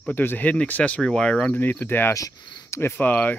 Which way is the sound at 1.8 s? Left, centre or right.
Left.